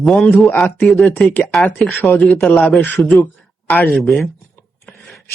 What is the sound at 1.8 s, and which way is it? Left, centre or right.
Speech, centre.